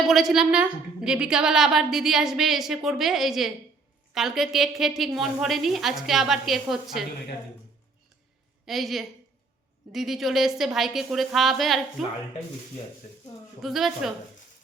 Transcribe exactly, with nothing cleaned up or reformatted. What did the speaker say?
বলেছিলাম না যে বিকালবেলা আবার দিদি আসবে, এসে করবে। এই যে কালকে কেক খেয়ে ঠিক মন ভরেনি, আজকে আবার কেক হচ্ছে। এই যে দিদি চলে এসছে, ভাইকে করে খাওয়াবে আর একটু। লালটাই বেশি আছে। বুঝতে পারছো?